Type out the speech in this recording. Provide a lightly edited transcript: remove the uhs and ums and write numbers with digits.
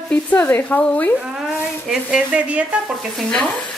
Pizza de Halloween. Ay, es de dieta porque si no.